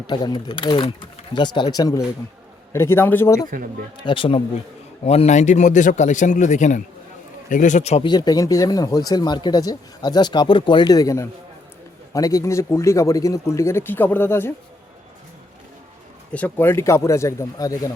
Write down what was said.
টাকার মধ্যে। এই দেখুন, জাস্ট কালেকশানগুলো দেখুন। এটা কী দাম রয়েছে বলো তো? 190। 190, 190-র মধ্যে সব কালেকশানগুলো দেখে নেন। এগুলো সব 6 পিসের প্যাকিং পেয়ে যাবেন, হোলসেল মার্কেট আছে। আর জাস্ট কাপড়ের কোয়ালিটি দেখে নেন। অনেকে কিনেছে কুলটি কাপড়, কিন্তু কুলটি এটা কী কাপড় দাদা আছে? এসব কোয়ালিটি কাপড় আছে একদম। আর দেখে নাও।